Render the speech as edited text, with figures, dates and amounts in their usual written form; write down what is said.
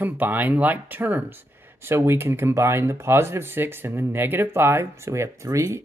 Combine like terms. So we can combine the positive 6 and the negative 5. So we have 3.